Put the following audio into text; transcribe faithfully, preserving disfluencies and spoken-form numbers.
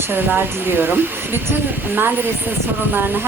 Başarılar diliyorum. Bütün Menderes'in sorunlarını.